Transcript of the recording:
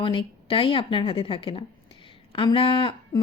অনেকটাই আপনার হাতে থাকে না। আমরা।